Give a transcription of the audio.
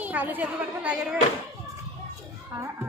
కాళ్ళు చేతులు పట్టుకుని లాగాడు.